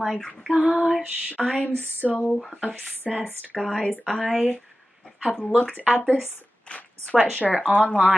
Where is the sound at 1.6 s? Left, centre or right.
Left.